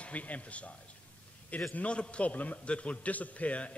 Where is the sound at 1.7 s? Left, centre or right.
Left.